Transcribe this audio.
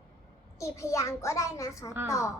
กี่พยางค์ก็ได้นะคะ ต่อ